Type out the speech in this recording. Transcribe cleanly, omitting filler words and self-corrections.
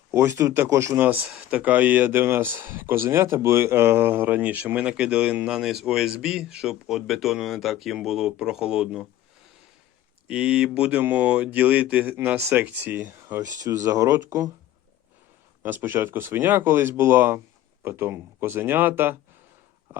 Ось тут також у нас така є, де у нас козенята були раніше. Ми накидали на низ ОСБ, щоб від бетону не так їм було прохолодно. І будемо ділити на секції ось цю загородку. У нас спочатку свиня колись була, потім козенята.